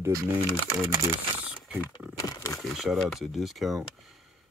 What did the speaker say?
The name is on this paper. Okay, shout out to Discount.